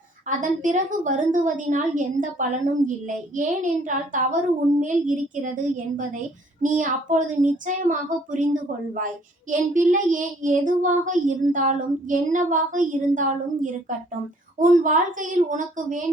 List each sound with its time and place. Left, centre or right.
0.3 s child singing: right